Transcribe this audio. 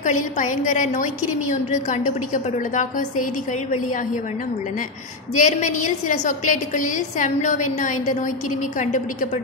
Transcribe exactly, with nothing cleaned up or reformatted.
பயங்கர நோய்க்கிருமியொன்று கண்டுபிடிக்கப்பட்டுள்ளதாக செய்திகள் வெளியாகிய வண்ணம் உள்ளன. ஜேர்மனியில் சில சொக்லேட்டுகளில் செம்லோவென்னா என்ற நோய்க்கிருமி கண்டுபிடிக்கப்பட்டு.